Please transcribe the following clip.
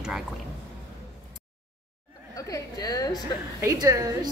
Drag queen. Okay, Josh. Hey, Josh.